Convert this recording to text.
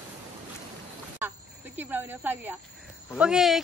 Okay.